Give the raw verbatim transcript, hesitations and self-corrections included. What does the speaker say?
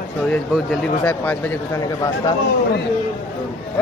तो ये बहुत जल्दी घुसा है, पाँच बजे घुसाने के बाद था।